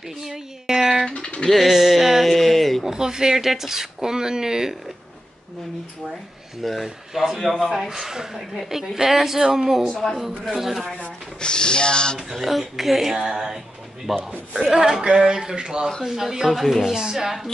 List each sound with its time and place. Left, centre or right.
0.2 s a sound: centre
1.0 s speech: left
1.5 s a sound: centre
2.8 s speech: centre
6.6 s speech: centre
7.6 s speech: centre
7.9 s speech: centre
9.8 s speech: centre
10.5 s speech: centre
11.4 s speech: left
12.2 s speech: centre
14.1 s speech: centre
14.7 s speech: centre
16.9 s speech: centre